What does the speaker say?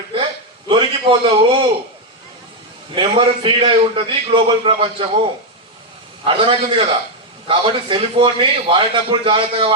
పెడితే దొరికిపోతావు. Number feed అయి ఉంటది గ్లోబల్ ప్రపంచము. అర్థమవుతుంది కదా? కాబట్టి సెల్ ఫోన్ ని వాడేటప్పుడు జాగ్రత్తగా.